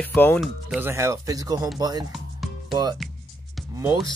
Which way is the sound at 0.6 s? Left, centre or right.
Centre.